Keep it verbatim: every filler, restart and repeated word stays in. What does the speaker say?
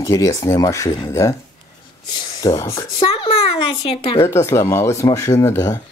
Интересные машины, да? Так. Сломалась это. Это сломалась машина, да.